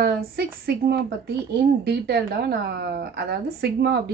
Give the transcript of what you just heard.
Six sigma பற்றி இன் டீட்டெயில்டாக நான், அதாவது சிக்மா.